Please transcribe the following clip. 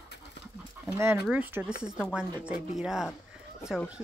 And then Rooster, this is the one that they beat up. So he